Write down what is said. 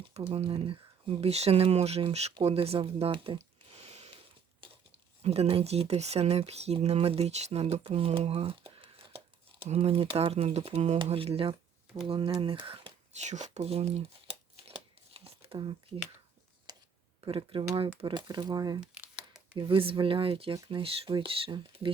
Полонених. Більше не може їм шкоди завдати. Де надійде вся необхідна медична допомога, гуманітарна допомога для полонених, що в полоні. Так, їх перекриваю, перекриваю і визволяють якнайшвидше.